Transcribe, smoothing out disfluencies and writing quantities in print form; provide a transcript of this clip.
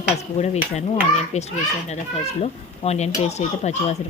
పసుపు కూడా వేసాను. ఆనియన్ పేస్ట్ వేసాను కదా ఫస్ట్లో. ఆనియన్ పేస్ట్ అయితే పచ్చివాసన.